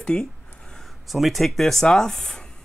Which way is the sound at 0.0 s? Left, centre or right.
Centre.